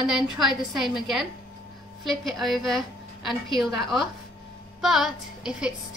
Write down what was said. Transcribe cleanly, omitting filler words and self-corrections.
And then try the same again, flip it over and peel that off. But if it's